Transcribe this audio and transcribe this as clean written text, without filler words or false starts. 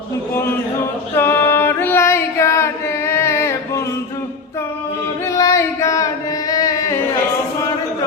বন্ধু তোর লাইগা রে, বন্ধু তোর লাইগা রে, আমার।